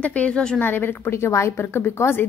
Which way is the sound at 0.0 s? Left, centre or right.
Left.